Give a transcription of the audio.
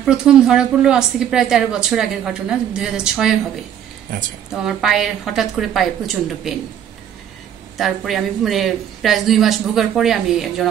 প্রথম ধরা পড়লো আজ থেকে প্রায় 13 বছর আগের ঘটনা, 2006 হবে। আচ্ছা। তো আমার পায়ের হঠাৎ করে পায়ে প্রচন্ড পেন। তারপরে আমি মানে প্রায় 2 মাস ভোগার পরে আমি একজন